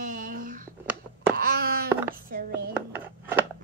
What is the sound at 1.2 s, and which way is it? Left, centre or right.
Wail, right.